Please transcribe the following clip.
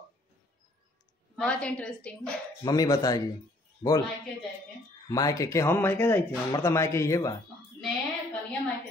बहुत interesting. Mummy बताएगी, बोल। मायके जाए के। मायके के हम मायके जाई थी, हमर तो मायके ये बा। ने कनिया मायके।